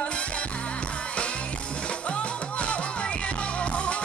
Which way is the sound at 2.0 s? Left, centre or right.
Left.